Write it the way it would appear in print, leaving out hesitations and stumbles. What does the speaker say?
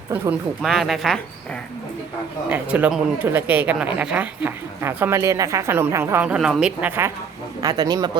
ต้นทุนถูกมากนะคะ เนี่ยชุลมุนชุลเกกันหน่อยนะคะค่ะเข้ามาเรียนนะคะ ขนมถังทองถนอมมิตรนะคะ ตอนนี้มาเปิด